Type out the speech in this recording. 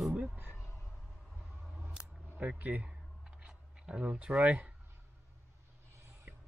Little bit. Okay, I will try.